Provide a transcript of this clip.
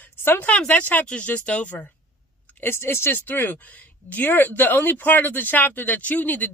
Sometimes that chapter is just over. It's just through. You're the only part of the chapter that you need to